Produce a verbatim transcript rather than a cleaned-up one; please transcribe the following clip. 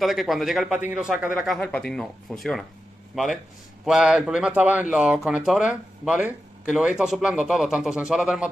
De que cuando llega el patín y lo saca de la caja, el patín no funciona, ¿vale? Pues el problema estaba en los conectores, ¿vale? Que lo he estado soplando todos, tanto sensores del motor.